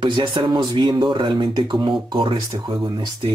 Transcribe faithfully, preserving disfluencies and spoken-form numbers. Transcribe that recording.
Pues ya estaremos viendo realmente cómo corre este juego en este.